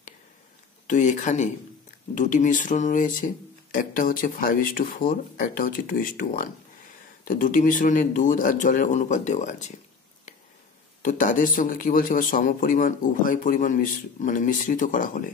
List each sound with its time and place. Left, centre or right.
0.8 s speech: left
11.0 s speech: left